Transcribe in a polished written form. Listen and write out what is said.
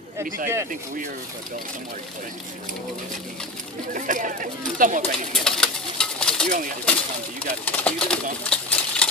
Besides, I think we are somewhat ready to get. You only have to come, you got you do the bump.